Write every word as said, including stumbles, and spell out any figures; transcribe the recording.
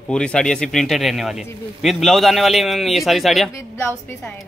पूरी साड़ी ऐसी प्रिंटेड रहने वाली है, विद ब्लाउज आने वाली है मैम ये सारी साड़ियाँ? With blouse piece आएगा।